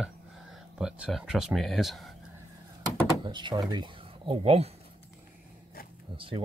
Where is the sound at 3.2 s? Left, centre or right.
Centre.